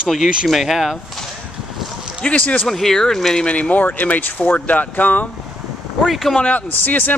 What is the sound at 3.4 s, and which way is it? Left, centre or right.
Speech, left.